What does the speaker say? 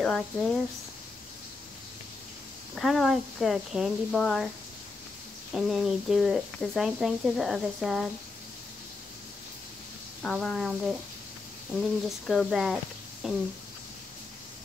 Like this, kind of like a candy bar, and then you do it the same thing to the other side, all around it, and then just go back and.